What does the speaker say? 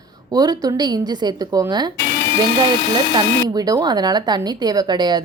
ஒரு துண்டு இஞ்சி சேர்த்துக்கோங்க. வெங்காயத்தில் தண்ணி விடும், அதனால் தண்ணி தேவை கிடையாது.